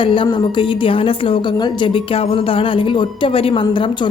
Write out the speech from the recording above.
എല്ലാം നമുക്ക് ഈ ധ്യാന ശ്ലോകങ്ങൾ ജപിക്കാവുന്നതാണ്. അല്ലെങ്കിൽ ഒറ്റ വരി മന്ത്രം.